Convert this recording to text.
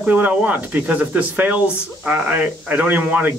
What I want, because if this fails, I don't even want to